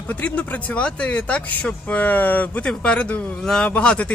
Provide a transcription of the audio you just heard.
Потрібно працювати так, щоб бути попереду на багато.